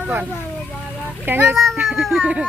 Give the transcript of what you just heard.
ก่อน Can you